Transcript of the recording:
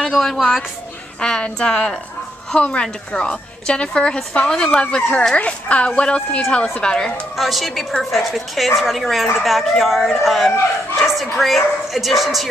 To go on walks, and home run girl. Jennifer has fallen in love with her. What else can you tell us about her? Oh, she'd be perfect with kids running around in the backyard. Just a great addition to your